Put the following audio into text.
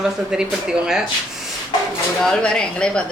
தெரியப்படுத்திக்கோங்க. ஒரு ஆள் வேற எங்களே பார்த்து.